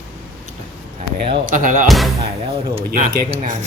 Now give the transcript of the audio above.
ถ่ายแล้ว อ่ะถ่ายแล้ว ถ่ายแล้วโถยืนเก๊กตั้งนาน